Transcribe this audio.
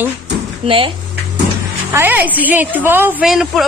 Né? Aí é isso, gente. Vou vendo,